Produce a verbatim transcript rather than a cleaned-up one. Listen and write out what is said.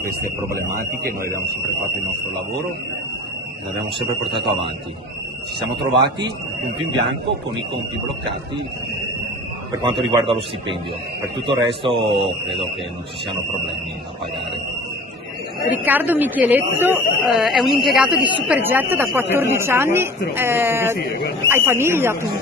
Queste problematiche noi abbiamo sempre fatto il nostro lavoro e l'abbiamo sempre portato avanti. Ci siamo trovati punto in bianco con i conti bloccati per quanto riguarda lo stipendio. Per tutto il resto credo che non ci siano problemi da pagare. Riccardo Michieletto eh, è un impiegato di Superjet da quattordici anni, eh, hai famiglia tu?